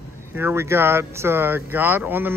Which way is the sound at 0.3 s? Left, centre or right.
Centre.